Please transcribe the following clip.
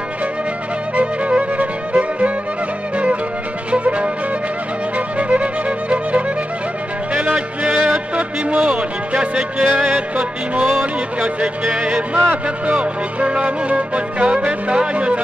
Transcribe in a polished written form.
Έλα και το τιμόνι, πιάσε και το τιμόνι, πιάσε και μάθε το μικρούλα μου πως καπετάνιος.